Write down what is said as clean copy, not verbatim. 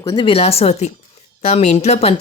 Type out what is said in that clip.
అనుకుంది విలాసవతి. తాము ఇంట్లో పని.